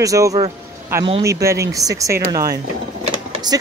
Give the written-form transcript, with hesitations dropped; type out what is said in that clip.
Over. I'm only betting 6, 8, or 9. 6.